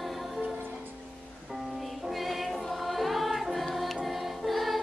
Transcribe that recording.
We pray for our brother, the